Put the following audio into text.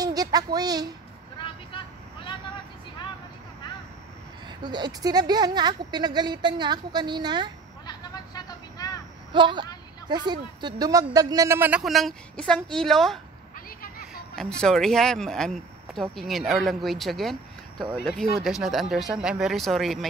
Inggit ako eh. Grabe ka. Wala naman si Siham. Halika na. Sinabihan nga ako, pinagalitan nga ako kanina. Wala naman siya, gabi na. Ho, kasi dumagdag na naman ako ng 1 kilo. Halika na. I'm sorry ha, I'm talking in our language again. To all of you who does not understand, I'm very sorry. My